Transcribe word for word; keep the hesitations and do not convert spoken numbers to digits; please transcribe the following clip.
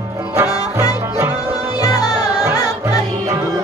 يا حي يا قيوم.